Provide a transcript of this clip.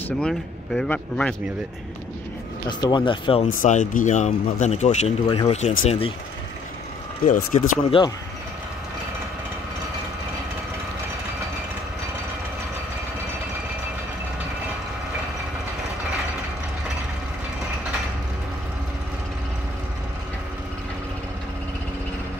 Similar, but it reminds me of it. That's the one that fell inside the Atlantic Ocean during Hurricane Sandy. Yeah, let's give this one a go.